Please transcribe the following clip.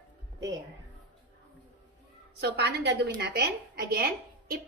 There. So, paano gagawin natin? Again,